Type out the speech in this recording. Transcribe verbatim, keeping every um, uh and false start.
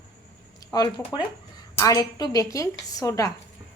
অল্প করে, আর একটু বেকিং সোডা।